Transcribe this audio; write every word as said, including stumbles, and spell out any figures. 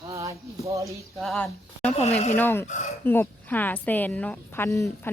บริการ เนาะพ่อแม่พี่น้องงบห้าแสนเนาะพันพัน.